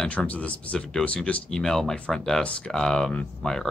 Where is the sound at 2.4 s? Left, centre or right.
Left.